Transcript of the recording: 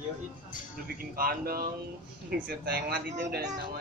Udah bikin kandang, sayang banget itu udah namanya.